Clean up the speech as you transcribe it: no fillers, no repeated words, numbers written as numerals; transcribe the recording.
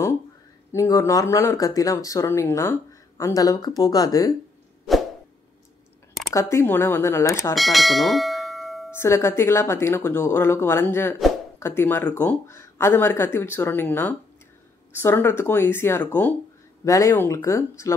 நீங்கள் ஒரு நார்மலான ஒரு கத்திலாம் வச்சு சுரண்டிங்கன்னா அந்த அளவுக்கு போகாது. கத்தி முனை வந்து நல்லா ஷார்ப்பாக இருக்கணும். சில கத்திகள்லாம் பார்த்தீங்கன்னா கொஞ்சம் ஓரளவுக்கு வளைஞ்ச கத்தி மாதிரி இருக்கும். அது மாதிரி கத்தி வச்சு சுரண்டிங்கன்னா சுரண்டுறதுக்கும் ஈஸியாக இருக்கும், வேலையும் உங்களுக்கு சுலப.